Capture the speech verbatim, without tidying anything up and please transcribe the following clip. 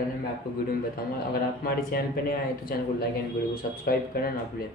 मैं आपको वीडियो में बताऊंगा। अगर आप हमारे चैनल पर नए आए तो चैनल को like and video को सब्सक्राइब करना ना भूलें।